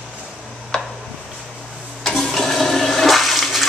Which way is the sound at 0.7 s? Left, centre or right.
Centre.